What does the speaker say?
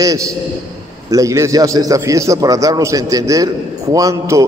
La iglesia hace esta fiesta para darnos a entender cuánto